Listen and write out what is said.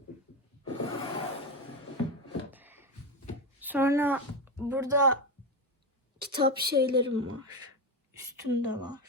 Sonra burada kitap şeylerim var. Üstünde var.